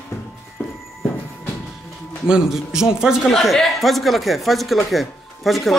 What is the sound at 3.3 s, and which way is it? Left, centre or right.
Speech, centre.